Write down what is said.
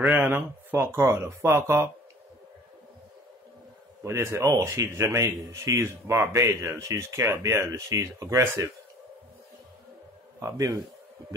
Rihanna, fuck her the fuck up. But they say, oh, she's Jamaican, she's Barbadian, she's Caribbean, she's aggressive. I've been